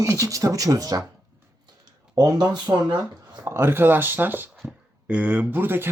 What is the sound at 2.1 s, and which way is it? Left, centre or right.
Speech, right.